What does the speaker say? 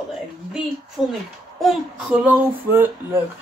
En die vond ik ongelooflijk.